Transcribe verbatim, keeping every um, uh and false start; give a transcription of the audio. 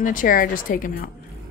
In the chair, I just take him out.